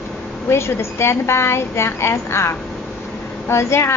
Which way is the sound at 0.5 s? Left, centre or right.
Left.